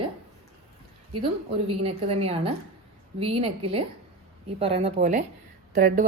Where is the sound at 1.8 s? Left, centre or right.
Centre.